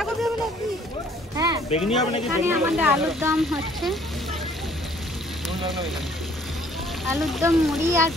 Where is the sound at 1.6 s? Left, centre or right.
Centre.